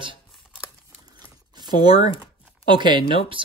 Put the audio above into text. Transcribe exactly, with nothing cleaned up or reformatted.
Four. Okay, nope.